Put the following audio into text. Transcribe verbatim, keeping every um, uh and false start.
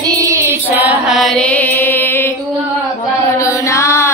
हरे तुम करुणा.